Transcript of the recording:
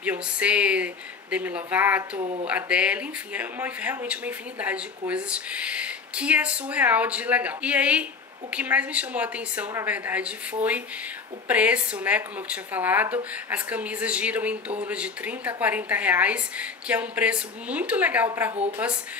Beyoncé, Demi Lovato, Adele, enfim, é realmente uma infinidade de coisas que é surreal de legal. E aí, o que mais me chamou a atenção, na verdade, foi o preço, né? Como eu tinha falado, as camisas giram em torno de 30 a 40 reais, que é um preço muito legal para roupas.